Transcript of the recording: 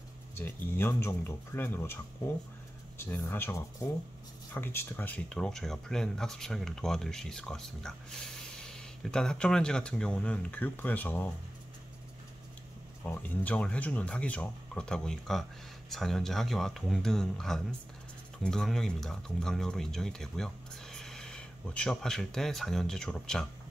이제 2년 정도 플랜으로 잡고 진행을 하셔갖고 학위 취득할 수 있도록 저희가 플랜 학습 설계를 도와드릴 수 있을 것 같습니다. 일단 학점렌즈 같은 경우는 교육부에서 인정을 해주는 학위죠. 그렇다 보니까 4년제 학위와 동등 학력입니다. 동등 학력으로 인정이 되고요. 뭐 취업하실 때 4년제 졸업장.